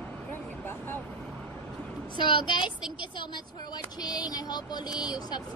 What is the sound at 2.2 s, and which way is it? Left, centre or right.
Speech, left.